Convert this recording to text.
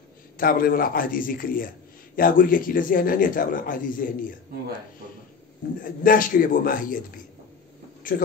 تا بڵێ وڵا عهدی زیکریە، یا گورگێکی لە زێهنا نییە تا بڵێ عهدی زێهنیە. ناشکرێ بۆ ماهیەت بێ. چونکە.